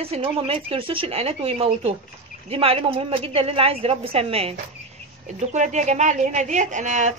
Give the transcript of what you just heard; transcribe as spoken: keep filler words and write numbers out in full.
ان هم ما يفترسوش الانات ويموتوها. دي معلومة مهمة جدا للي عايز يربي سمان. الدكوره دي يا جماعة اللي هنا ديت أنا.